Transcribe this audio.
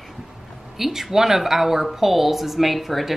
Each one of our poles is made for a